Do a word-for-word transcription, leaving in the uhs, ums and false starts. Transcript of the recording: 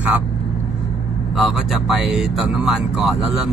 ครับ เราก็จะไปเติมน้ำมันก่อนแล้วเริ่ม